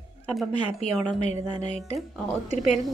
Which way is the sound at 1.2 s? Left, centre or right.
Left.